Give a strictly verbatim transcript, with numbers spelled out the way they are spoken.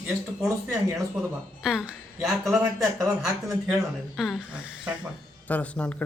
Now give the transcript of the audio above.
ಎಷ್ಟು ಪೋಣಿಸ್ತಿ ಹಂಗೆ ಎಣಸ್ಕೋದು ಬಾ. ಹಾಂ. ಯಾವ ಕಲರ್ ಹಾಕ್ತೆ ಆ ಕಲರ್ ಹಾಕ್ತೀನಿ ಅಂತ ಹೇಳಿ ನನಗೆ. ಹಾಂ. ಸ್ಟಾರ್ಟ್ ಮಾಡಿ ಸರ್. ನಾನು.